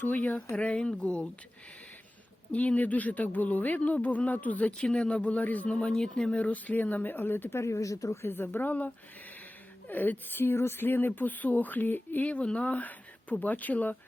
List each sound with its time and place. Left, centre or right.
0.0 s speech: left
0.5 s speech: left
2.5 s speech: left
4.9 s speech: centre
5.1 s speech: left
5.7 s speech: centre
6.4 s speech: left
7.6 s speech: left
8.2 s a woman's voice: left
9.9 s speech: left
12.2 s speech: left